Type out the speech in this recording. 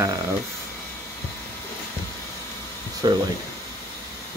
Have sort of like.